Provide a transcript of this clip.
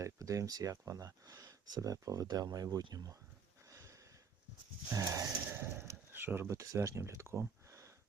Подивимося, як вона себе поведе в майбутньому. Що робити з верхнім льотком?